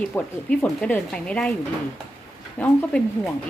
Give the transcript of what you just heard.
ปวดอึพี่ฝนก็เดินไปไม่ได้อยู่ดี แม่อ้อมก็เป็นห่วง